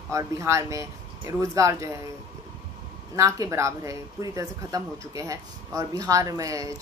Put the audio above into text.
और बिहार में रोज़गार जो है ना के बराबर है, पूरी तरह से ख़त्म हो चुके हैं। और बिहार में।